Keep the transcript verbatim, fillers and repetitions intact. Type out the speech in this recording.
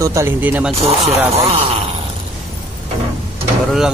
Total, hindi naman to sira guys. Pero lang.